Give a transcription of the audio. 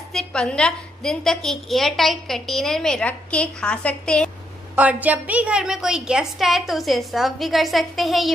से 15 दिन तक एक air tight container में रख के खा सकते हैं और जब भी घर में कोई गेस्ट आए तो उसे सर्व भी कर सकते हैं। ये।